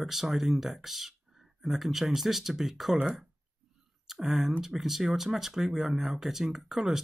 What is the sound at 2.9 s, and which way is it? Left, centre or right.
Speech, right.